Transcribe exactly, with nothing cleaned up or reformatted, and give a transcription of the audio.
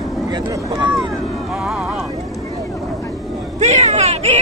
Iya terus. Ah, ah.